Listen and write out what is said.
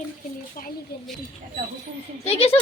তুই কিছু।